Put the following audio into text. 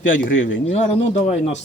5 гривень. Я говорю, ну давай на.